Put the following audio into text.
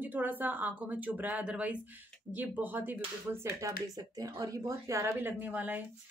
मुझे थोड़ा सा आंखों में चुभ रहा है, अदरवाइज ये बहुत ही ब्यूटीफुल सेट है, आप देख सकते हैं। और ये बहुत प्यारा भी लगने वाला है।